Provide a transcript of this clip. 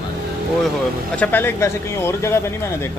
ओए होए होए। अच्छा, पहले वैसे कहीं और जगह पे नहीं मैंने देखा।